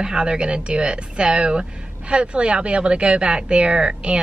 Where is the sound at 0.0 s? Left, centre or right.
Right.